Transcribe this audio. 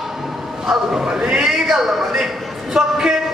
আল্লাহ মালিক, আল্লাহ মালিক, চোখে।